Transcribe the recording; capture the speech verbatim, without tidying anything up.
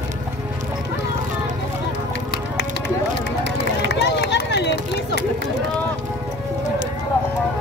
Ya llegaron al piso.